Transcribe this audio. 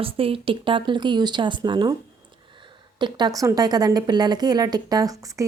Tick టాక్లకి use చేస్తున్నాను. Tick talks ఉంటాయి కదండి పిల్లలకి, ఇలా టిక్ టాక్స్కి.